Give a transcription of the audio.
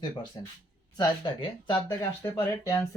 বুঝতে পারছেন। চার দাগে আসতে পারে ট্যান।